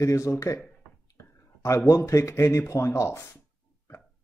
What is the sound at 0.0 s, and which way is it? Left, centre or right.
Speech, left.